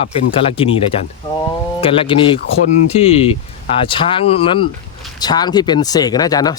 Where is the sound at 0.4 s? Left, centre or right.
Centre.